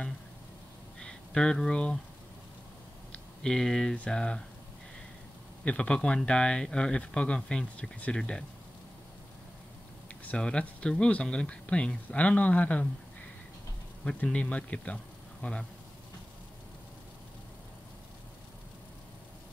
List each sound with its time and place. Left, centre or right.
0.9 s a sound: centre
3.1 s a sound: centre
3.9 s speech: centre
5.7 s speech: centre
10.2 s speech: centre
14.0 s speech: centre